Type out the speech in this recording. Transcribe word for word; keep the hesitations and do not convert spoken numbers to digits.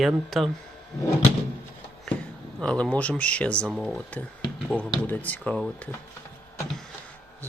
Клієнта. Але можемо ще замовити, кого буде цікавити.